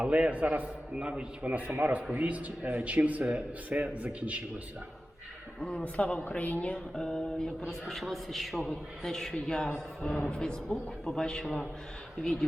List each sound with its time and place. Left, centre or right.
0.0 s speech: right
5.7 s a woman's voice: left
6.9 s a man's voice: centre